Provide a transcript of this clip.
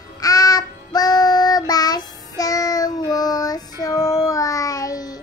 Apa basa Wosoi?